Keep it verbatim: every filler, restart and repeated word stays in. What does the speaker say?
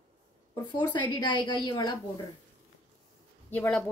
और four sided आएगा ये वाला बॉर्डर, ये वाला।